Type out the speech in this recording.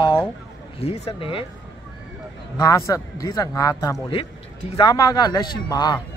င်40နဲ့50 45တန်းပေါ့လေ။ဒီကစားသမားကလက်ရှိမှာ